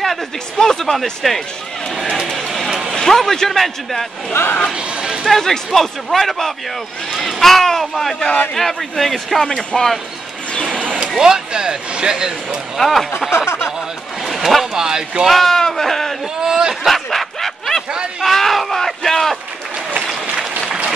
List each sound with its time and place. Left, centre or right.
0.6 s speech: centre
1.2 s speech: centre
2.2 s a sound: centre
3.0 s speech: centre
5.2 s speech: centre
10.8 s vehicle: right
11.1 s speech: centre
12.7 s speech: centre
13.4 s speech: centre
14.2 s a sound: centre
14.7 s speech: centre
15.2 s speech: centre
16.4 s a sound: right
16.8 s a sound: centre